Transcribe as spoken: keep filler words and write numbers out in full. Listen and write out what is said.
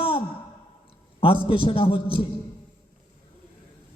আজকে সেটা হচ্ছে।